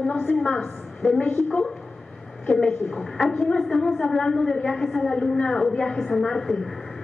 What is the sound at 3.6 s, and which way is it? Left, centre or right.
A woman's voice, centre.